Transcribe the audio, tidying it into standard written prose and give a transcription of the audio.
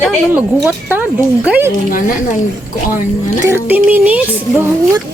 Ano maghuwat ta, dugay. Nga na kuan nga na. 30 minutes, bahuwat.